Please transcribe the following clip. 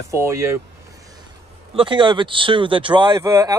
For you. Looking over to the driver,